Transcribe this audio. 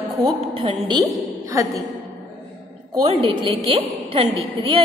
ખૂબ ઠંડી હતી. કોલ્ડ એટલે કે ઠંડી. રિયલી.